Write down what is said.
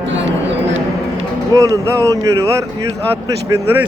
Bunun da 10 günü var. 160 bin lira.